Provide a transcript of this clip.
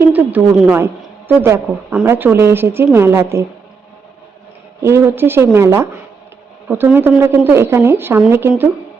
কিন্তু দূর নয়। তো দেখো আমরা চলে এসেছি মেলাতে। এই হচ্ছে সেই মেলা। প্রথমে তোমরা কিন্তু এখানে সামনে কিন্তু